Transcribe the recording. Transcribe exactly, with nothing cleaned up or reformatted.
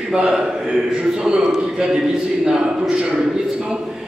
Chyba rzucono kilka dywizji na Puszczę Rudnicką.